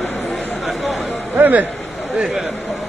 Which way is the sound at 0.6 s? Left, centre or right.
Centre.